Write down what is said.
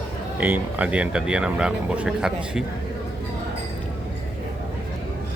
এই আদিয়ান টাদিয়ান আমরা বসে খাচ্ছি।